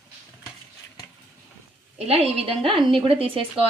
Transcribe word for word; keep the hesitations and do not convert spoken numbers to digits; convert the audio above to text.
ఇలా ఈ విధంగా అన్నీ కూడా తీసేసుకోవాలి.